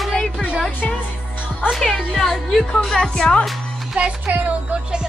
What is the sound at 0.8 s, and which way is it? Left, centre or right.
Speech, left.